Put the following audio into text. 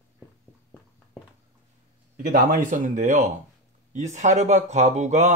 이게 남아 있었는데요. 이 사르밧 과부가